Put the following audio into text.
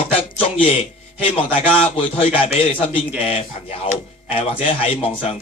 得中意，希望大家會推介俾你身邊嘅朋友，或者喺網上。